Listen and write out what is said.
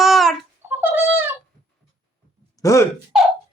এই।